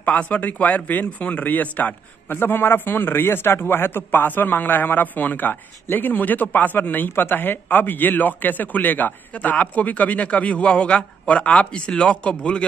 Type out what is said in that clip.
Password require when phone restart, मतलब हमारा phone restart हुआ है तो पासवर्ड मांग रहा है हमारा फोन का, लेकिन मुझे तो पासवर्ड नहीं पता है। अब ये लॉक कैसे खुलेगा? तो आपको भी कभी ना कभी हुआ होगा और आप इस लॉक को भूल गए।